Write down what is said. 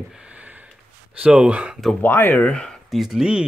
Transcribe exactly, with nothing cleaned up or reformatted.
So the wire, these leads.